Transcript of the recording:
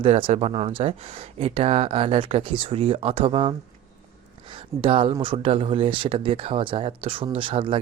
আচার বানানো যায়। এটা লেটকা খিচুড়ি অথবা ডাল, মসুর ডাল হলে সেটা দিয়ে খাওয়া যায়, এত সুন্দর স্বাদ লাগে।